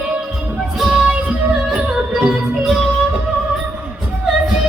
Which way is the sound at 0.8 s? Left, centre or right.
Centre.